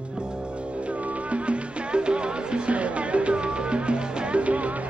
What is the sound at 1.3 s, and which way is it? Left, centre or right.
Music, right.